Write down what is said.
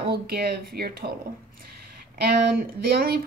Will give your total. And the only